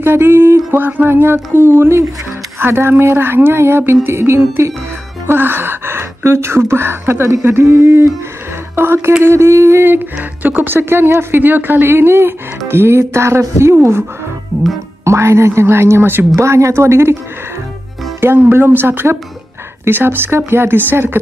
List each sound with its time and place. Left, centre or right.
0.0 s speech: right
16.3 s speech: right
18.2 s speech: right